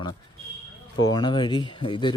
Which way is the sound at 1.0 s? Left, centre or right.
Centre.